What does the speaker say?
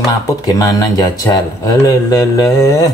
Maput gimana jajal? Lelele.